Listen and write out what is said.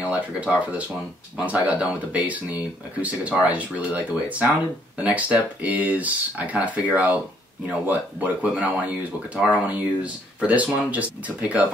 Electric guitar for this one. Once I got done with the bass and the acoustic guitar, I just really liked the way it sounded. The next step is I kind of figure out, you know, what equipment I want to use, what guitar I want to use. For this one, just to pick up